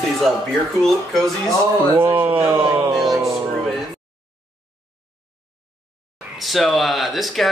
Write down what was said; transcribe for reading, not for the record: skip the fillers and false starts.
These beer cool cozies. Oh, Whoa. They like screw in. So this guy.